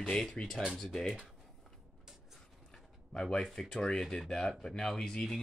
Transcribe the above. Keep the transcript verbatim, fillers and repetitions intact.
Day, three times a day. My wife Victoria did that, but now he's eating.